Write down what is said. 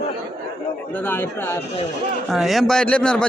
ఏం బా ఎట్లా చెప్పినారు?